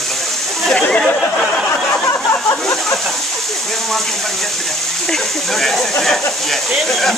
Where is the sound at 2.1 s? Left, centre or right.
Left.